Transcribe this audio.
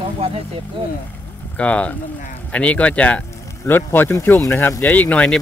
2 วันให้เสร็จเลย ก็ อันนี้ก็จะลดพอชุ่มๆนะครับ เดี๋ยวอีกหน่อยนี่